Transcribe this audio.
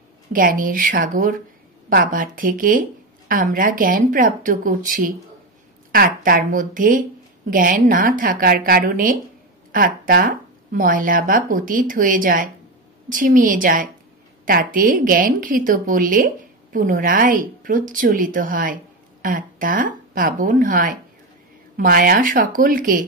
জ্ঞানের সাগর বাবার থেকে আমরা জ্ঞান প্রাপ্ত করছি। আত্মার মধ্যে জ্ঞান না থাকার কারণে আত্মা ময়লা বা পতিত হয়ে যায়, ঝিমিয়ে যায়। তাতে জ্ঞান ঘৃত পড়লে পুনরায় প্রজ্বলিত হয়, আত্মা পাবন হয়। মায়া সকলকে।